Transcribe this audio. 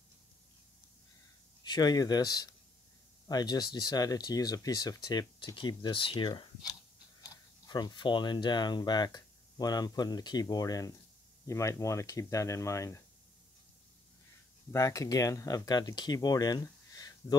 Show you this. I just decided to use a piece of tape to keep this here from falling down back when I'm putting the keyboard in. You might want to keep that in mind. Back again, I've got the keyboard in.